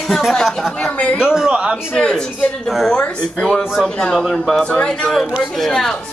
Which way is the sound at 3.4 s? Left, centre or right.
Centre.